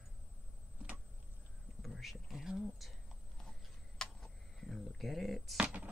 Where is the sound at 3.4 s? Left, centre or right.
Centre.